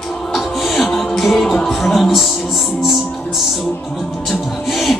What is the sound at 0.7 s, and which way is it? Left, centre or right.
Music, centre.